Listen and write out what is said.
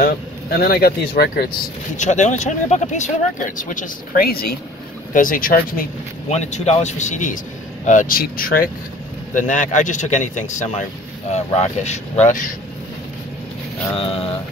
And then I got these records. They only charged me $1 a piece for the records, which is crazy because they charged me $1 to $2 for CDs. Cheap Trick, The Knack. I just took anything semi-rockish. Rush.